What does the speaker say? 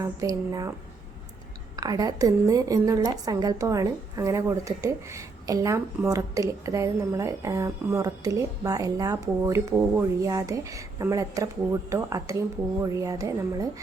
പിന്നെ അട തിന്ന് എന്നുള്ള സങ്കല്പമാണ്. അങ്ങനെ കൊടുത്തിട്ട് എല്ലാം മുറത്തിൽ, അതായത് നമ്മൾ മുറത്തിൽ എല്ലാ പൂവും ഒരു പൂവ് ഒഴിയാതെ നമ്മൾ എത്ര പൂവിട്ടോ അത്രയും പൂവ് ഒഴിയാതെ നമ്മൾ.